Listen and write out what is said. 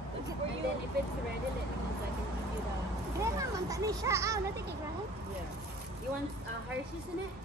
And then if it's ready, let me know so I can give you the Graham, man ta ni siya. Ah, natin kay Graham. Yeah. You want Hershey's in it?